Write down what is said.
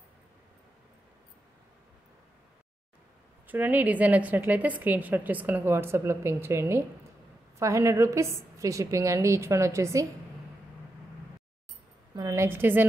చూడండి, ఈ డిజైన్ నచ్చినట్లయితే స్క్రీన్ షాట్ చేసుకుని నాకు వాట్సాప్లో పింక్ చేయండి. 500 rupees free shipping అండి ఈచ్ వన్ వచ్చేసి. మన నెక్స్ట్ డిజైన్.